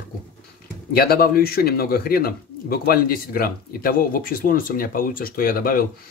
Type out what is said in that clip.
Я добавлю еще немного хрена, буквально 10 грамм. Итого в общей сложности у меня получится, что я добавил